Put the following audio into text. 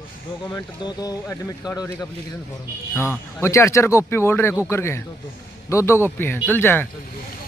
Document दो दो admit card और एक एप्लीकेशन फॉर्म। हाँ, वो चार चार कॉपी बोल रहे हैं कुकर के। दो दो। दो दो कॉपी हैं, चल जाए।